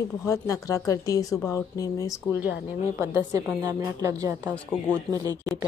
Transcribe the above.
बहुत नखरा करती है सुबह उठने में, स्कूल जाने में 10 से 15 मिनट लग जाता है उसको गोद में लेके।